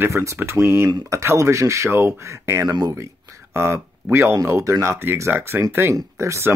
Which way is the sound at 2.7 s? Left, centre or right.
Right.